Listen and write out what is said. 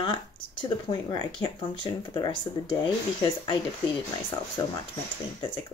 Not to the point where I can't function for the rest of the day because I depleted myself so much mentally and physically.